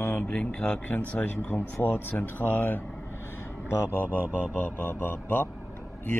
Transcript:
Blinker, Kennzeichen, Komfort, zentral. Ba, ba, ba, ba, ba, ba, ba, ba. Hier.